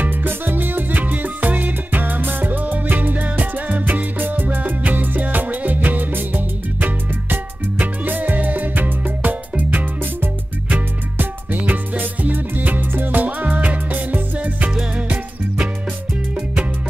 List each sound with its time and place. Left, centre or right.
0.0 s music: right